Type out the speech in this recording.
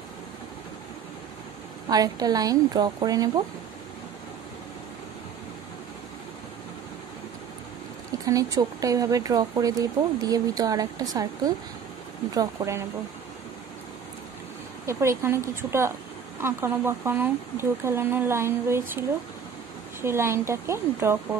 আর একটা line draw করে নেব। এখানে চোখটা এভাবে ড্র করে দেব, দিয়ে ভিতর আর একটা সার্কেল ড্র করে নেব। এরপর এখানে কিছুটা আঁকানো বাঁকানো ঢেউ খেলানো লাইন রয়েছিল, সেই লাইনটাকে ড্র করব।